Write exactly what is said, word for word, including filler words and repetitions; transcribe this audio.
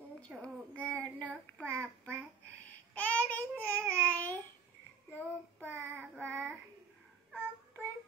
Sugar, no papa. Telling a lie, no papa. Open.